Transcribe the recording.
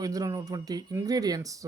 ఇందులో ఉన్నటువంటి ఇంగ్రీడియంట్స్.